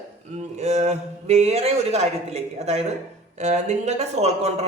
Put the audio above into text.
വേറെ ഒരു കാര്യത്തിലേക്ക്, അതായത് നിങ്ങളുടെ സോൾ.